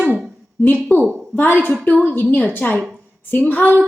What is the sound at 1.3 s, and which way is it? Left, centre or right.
A woman's voice, left.